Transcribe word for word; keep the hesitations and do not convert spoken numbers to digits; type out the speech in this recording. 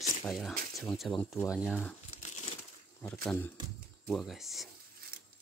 Supaya cabang-cabang tuanya keluarkan buah guys.